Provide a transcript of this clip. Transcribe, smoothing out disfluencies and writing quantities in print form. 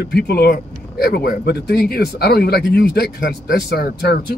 People are everywhere. But the thing is, I don't even like to use that term too.